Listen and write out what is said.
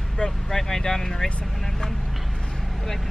Write mine down and erase them when I'm done. But I can.